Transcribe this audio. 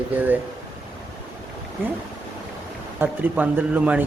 രാത്രി 12 മണി.